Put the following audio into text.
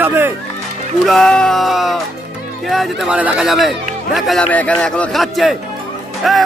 যাবে পুরো, কে যেতে পারে দেখা যাবে, দেখা যাবে। এখানে এখনো খাচ্ছে।